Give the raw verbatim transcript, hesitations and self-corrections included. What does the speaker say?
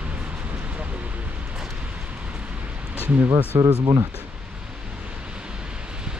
Cineva s-a răzbunat.